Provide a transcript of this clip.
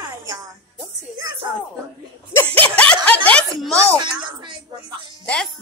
Y'all, them tears are That's Monk. That's.